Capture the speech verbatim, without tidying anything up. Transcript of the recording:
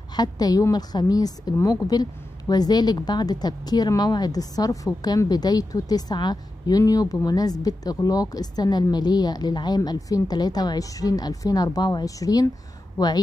حتى يوم الخميس المقبل، وذلك بعد تبكير موعد الصرف وكان بدايته تسعة يونيو بمناسبة إغلاق السنة المالية للعام ألفين وتلاتة وعشرين ألفين وأربعة وعشرين.